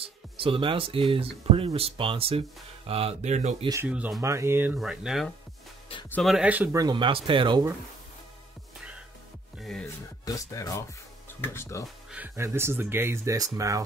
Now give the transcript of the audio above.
So the mouse is pretty responsive. There are no issues on my end right now. So I'm gonna actually bring a mouse pad over and dust that off. Too much stuff. And this is the GazeDesk mouse.